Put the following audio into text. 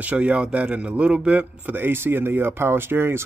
I'll show y'all that in a little bit for the AC and the power steering. It's